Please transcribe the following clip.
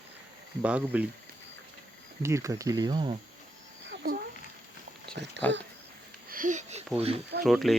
பாகுபலி இங்கே இருக்கா கீழேயும்? சரி, பார்த்து போகுது ரோட்டில்.